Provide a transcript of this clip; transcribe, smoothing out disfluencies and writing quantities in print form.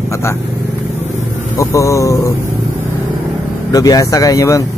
Patah. Oh, udah biasa kayaknya, Bang.